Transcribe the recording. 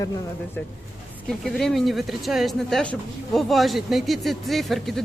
Наверно, надо взяти. Скільки времени витрачаєш на те, щоб поважити, знайти ці циферки.